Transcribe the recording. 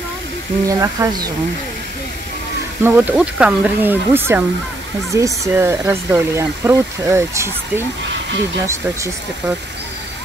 Не нахожу. Но вот уткам, вернее гусям, здесь раздолье. Пруд чистый. Видно, что чистый пруд.